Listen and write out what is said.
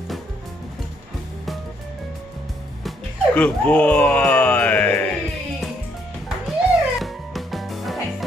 Good boy. Yeah. Okay.